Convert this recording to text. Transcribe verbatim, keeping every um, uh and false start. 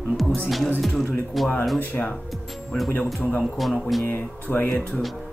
Mkuu, si juzi tu tulikuwa Arusha, ulikuja kutuunga mkono kwenye tour yetu.